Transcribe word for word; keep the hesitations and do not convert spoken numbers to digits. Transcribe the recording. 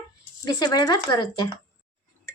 ಬಿಸಿಬೇಳೆಬಾತ್ ಬರುತ್ತೆ.